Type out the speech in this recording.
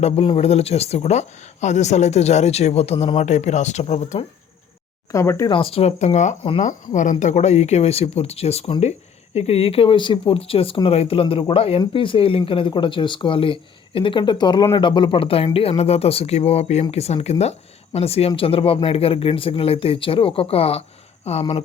డబ్బులను విడుదల చేస్తూ కూడా ఆదేశాలు అయితే జారీ చేయబోతుందన్నమాట ఏపీ రాష్ట్ర ప్రభుత్వం. కాబట్టి రాష్ట్ర వ్యాప్తంగా ఉన్న వారంతా కూడా ఈకేవైసీ పూర్తి చేసుకోండి. ఇక ఈకేవైసీ పూర్తి చేసుకున్న రైతులందరూ కూడా ఎన్పిసిఐ లింక్ అనేది కూడా చేసుకోవాలి. ఎందుకంటే త్వరలోనే డబ్బులు పడతాయండి. అన్నదాత సుఖీభవ, పిఎం కిసాన్ కింద మన సీఎం చంద్రబాబు నాయుడు గారు గ్రీన్ సిగ్నల్ అయితే ఇచ్చారు. ఒక్కొక్క మనకు.